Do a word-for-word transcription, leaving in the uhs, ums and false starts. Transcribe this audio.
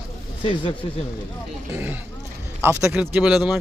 Sekiz sakson. Avtokreditga bo'ladimi?